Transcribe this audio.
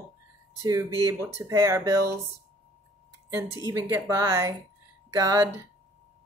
To be able to pay our bills and to even get by. God.